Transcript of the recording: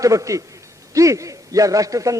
राष्ट्रभक्ती ती या राष्ट्रसंत.